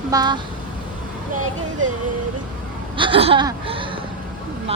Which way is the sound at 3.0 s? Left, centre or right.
Centre.